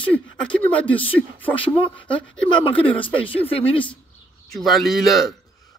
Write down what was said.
Hakimi m'a déçu. Franchement, hein, il m'a manqué de respect. Je suis une féministe. Tu vas lire.